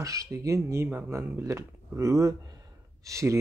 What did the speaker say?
H деген не мағынаны білдіреді? Біреуі.